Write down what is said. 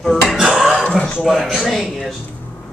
Third. So what I'm saying is,